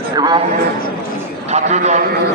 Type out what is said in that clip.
এবং ছাত্রদল।